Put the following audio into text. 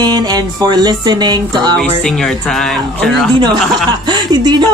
And for listening to For our wasting your time. Oh, hindi na. Hindi na.